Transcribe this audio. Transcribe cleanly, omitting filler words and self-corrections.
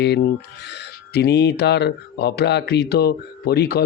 তিনি তার অপ্রাকৃত পরিকল্পনা।